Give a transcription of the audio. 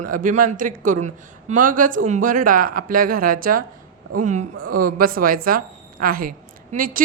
अभिमांत्रित करून मगच उंबरठा आपल्या घराच्या बसवायचा आहे. निश्चित.